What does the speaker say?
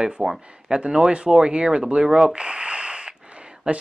Waveform. Got the noise floor here with the blue rope. Let's